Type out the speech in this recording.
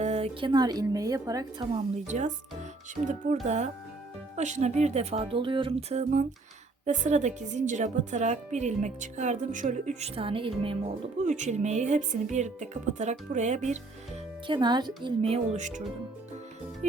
Kenar ilmeği yaparak tamamlayacağız. Şimdi burada başına bir defa doluyorum tığımın ve sıradaki zincire batarak bir ilmek çıkardım. Şöyle 3 tane ilmeğim oldu. Bu 3 ilmeği hepsini birlikte kapatarak buraya bir kenar ilmeği oluşturdum.